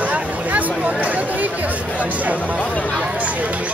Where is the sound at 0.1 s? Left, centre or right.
Right.